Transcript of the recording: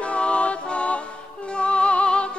Ta.